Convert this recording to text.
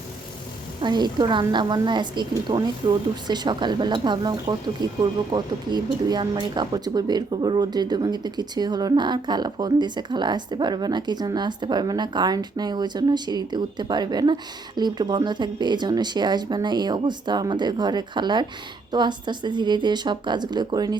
আর এই তো রান্না বান্না, আজকে কিন্তু অনেক রোদ উঠছে সকালবেলা। ভাবলাম কত কি করব, কত কি দুই আলমারি কাপড় চোপড় বের করবো, রোদ্রে দেবো, কিন্তু কিছুই হলো না। আর খালা ফোন দিছে, খালা আসতে পারবে না, কি জন্য আসতে পারবে না, কারেন্ট নেই ওই জন্য সিঁড়িতে উঠতে পারবে না, লিফট বন্ধ থাকবে এই জন্য সে আসবে না। এই অবস্থা আমাদের ঘরে খালার। তো আস্তে আস্তে ধীরে ধীরে সব কাজগুলো করে নিচ্ছি।